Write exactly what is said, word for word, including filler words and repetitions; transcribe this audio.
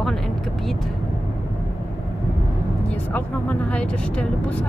Wochenendgebiet. Hier ist auch nochmal eine Haltestelle, Bus.